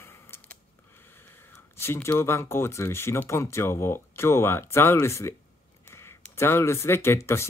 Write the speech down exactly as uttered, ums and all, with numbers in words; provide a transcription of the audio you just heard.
新常磐交通日野ポンチョを今日はザウルスで、ザウルスでゲットし